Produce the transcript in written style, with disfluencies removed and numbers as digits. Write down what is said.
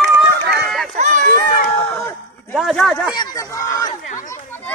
जा जा जा।